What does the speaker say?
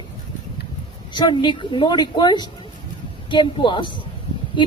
So no request came to us. It